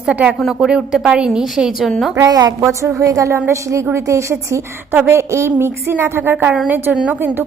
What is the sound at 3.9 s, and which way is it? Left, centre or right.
Speech, right.